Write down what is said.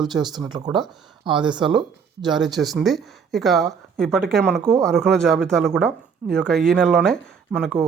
చేస్తున్నట్లు కూడా ఆదేశాలు జారీ చేసింది. ఇక ఇప్పటికే మనకు అర్హుల జాబితాలు కూడా ఈ నెలలోనే మనకు.